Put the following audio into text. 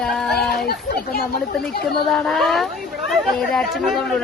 ഇപ്പൊ നമ്മളിപ്പോ നിൽക്കുന്നതാണ് ഏഴാറ്റുമുഖം.